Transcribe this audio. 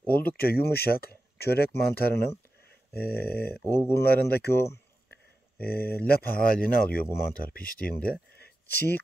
Oldukça yumuşak çörek mantarının olgunlarındaki o lapa halini alıyor bu mantar piştiğinde. Çiğ.